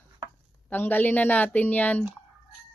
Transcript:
Tanggalin na natin yan.